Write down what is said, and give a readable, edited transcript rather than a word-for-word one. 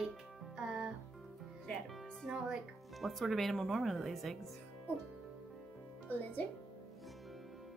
Platypus. No, like. What sort of animal normally lays eggs? Oh, a lizard.